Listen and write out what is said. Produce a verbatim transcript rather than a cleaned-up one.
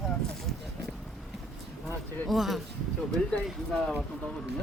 아, 제가 우와. 저, 저 멜장이 나왔던 거거든요.